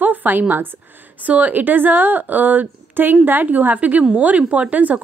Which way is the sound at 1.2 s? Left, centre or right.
Right.